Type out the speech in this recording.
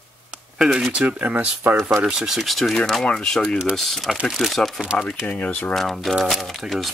Hey there YouTube, MS Firefighter 662 here, and I wanted to show you this. I picked this up from HobbyKing. It was around, I think it was